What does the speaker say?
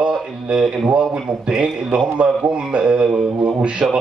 الواو المبدعين اللي هم جم والشرفونا.